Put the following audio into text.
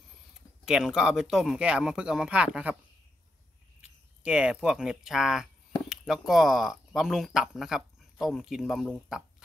แก่นก็เอาไปต้มแก้อัมพฤกษ์อัมพาตนะครับ แก้พวกเหน็บชา แล้วก็บำรุงตับนะครับ ต้มกินบำรุงตับ